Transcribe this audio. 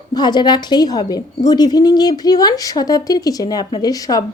ভাজা রাখলেই হবে। Good evening everyone, শতাব্দীর কিচেনে আপনাদের সব।